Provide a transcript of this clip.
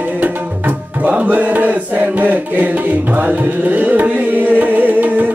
බඹර සැඟ කෙලි මල් වියේ.